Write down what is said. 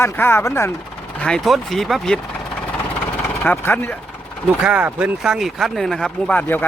านค้ามันนั่นให้โทนสีมาผิด ครับคันลูกค้าเพิ่นสั่งอีกคันหนึ่งนะครับหมู่บ้านเดียวกัน